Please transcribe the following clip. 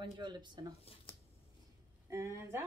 ቆንጆ ልብስ ነው። እዛ።